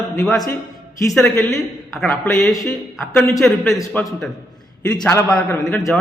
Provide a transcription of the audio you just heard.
నివాసి కీసరకి వెళ్ళి అక్కడ అప్లై చేసి అక్కడి నుంచే రిప్లై తీసుకోవాల్సి ఉంటుంది. ఇది చాలా బాధాకరం. ఎందుకంటే.